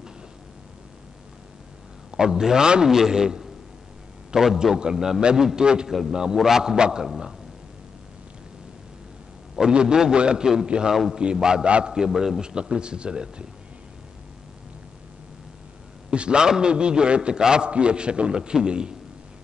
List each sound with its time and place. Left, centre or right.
2.0 s a man's voice: centre
5.9 s a man's voice: centre
9.6 s a man's voice: right
11.9 s a man's voice: centre
12.4 s a man's voice: right
16.1 s a man's voice: right